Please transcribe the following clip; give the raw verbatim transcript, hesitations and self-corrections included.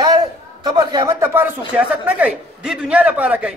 قبر قیامت لپاره څوک سیاست نه کوي، دې دنیا لپاره کوي.